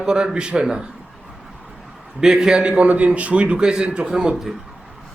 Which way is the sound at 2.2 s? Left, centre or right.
Centre.